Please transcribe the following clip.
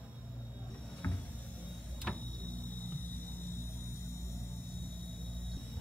(no speech)